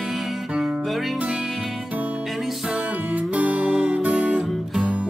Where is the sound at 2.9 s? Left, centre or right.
Right.